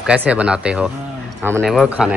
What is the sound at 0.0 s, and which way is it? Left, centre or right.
Speech, centre.